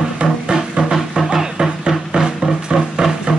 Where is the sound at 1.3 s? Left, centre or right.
Centre.